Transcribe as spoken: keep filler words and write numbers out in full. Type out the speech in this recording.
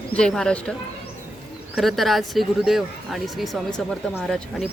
जय महाराष्ट्र. खरं तर आज श्री गुरुदेव आणि श्री स्वामी समर्थ महाराज आणि.